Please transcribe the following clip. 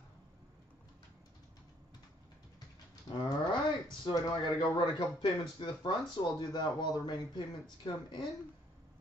All right, so I know I got to go run a couple payments through the front, so I'll do that while the remaining payments come in.